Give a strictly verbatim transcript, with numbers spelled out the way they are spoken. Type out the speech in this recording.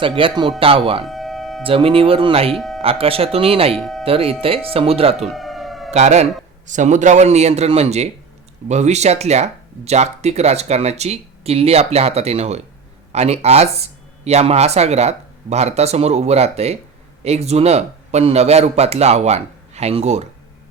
सगळ्यात मोठं आव्हान जमिनीवरून नाही, आकाशातूनही नाही, तर येतंय समुद्रातून. कारण समुद्रावर नियंत्रण म्हणजे भविष्यातल्या जागतिक राजकारणाची किल्ली आपल्या हातात येणं होय. आणि आज या महासागरात भारतासमोर उभं राहतंय एक जुनं पण नव्या रूपातलं आव्हान, हँगोर.